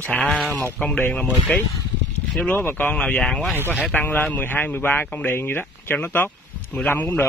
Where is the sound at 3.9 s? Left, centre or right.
Left.